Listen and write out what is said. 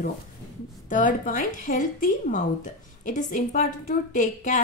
Third point, healthy mouth. It is important to take care.